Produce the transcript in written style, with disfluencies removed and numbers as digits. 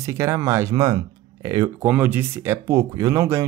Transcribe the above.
Que era mais, mano. Como eu disse, é pouco. Eu não ganho.